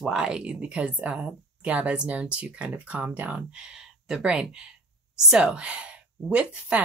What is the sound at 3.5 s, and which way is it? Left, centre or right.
Speech, centre.